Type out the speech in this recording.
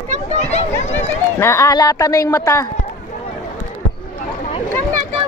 Naaalata na yung mata.